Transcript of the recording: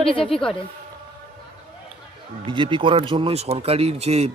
BJP করে। BJP করার জন্যই সরকারি যে